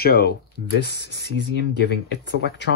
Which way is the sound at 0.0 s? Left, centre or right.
Left.